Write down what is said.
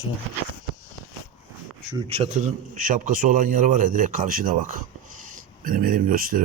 Şu çatının şapkası olan yeri var ya, direkt karşıda bak. Benim elim gösteriyor.